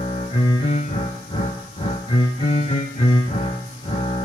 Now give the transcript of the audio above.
(no speech)